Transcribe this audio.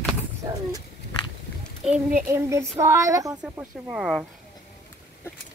So, him did fall. I push him off.